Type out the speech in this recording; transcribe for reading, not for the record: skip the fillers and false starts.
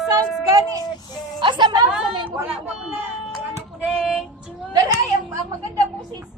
Sounds gani. Asa man? Wala, wag na. Ano ko na. Daray, ang maganda boses.